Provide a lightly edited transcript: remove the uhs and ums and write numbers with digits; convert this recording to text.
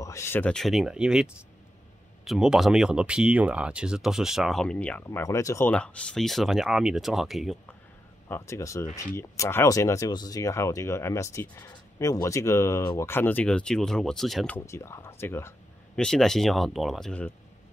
现在确定的，因为这某宝上面有很多 P1用的啊，其实都是12毫米逆压的。买回来之后呢，一试发现阿米的正好可以用啊，这个是 P1啊，还有谁呢？这个是这个还有这个 MST，因为我看的这个记录都是我之前统计的哈，这个因为现在新型号很多了嘛，就是。